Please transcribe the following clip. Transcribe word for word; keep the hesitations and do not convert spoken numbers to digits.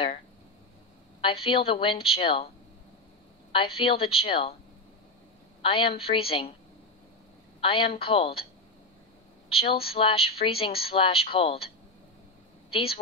I feel the wind chill. I feel the chill. I am freezing. I am cold. Chill slash freezing slash cold. These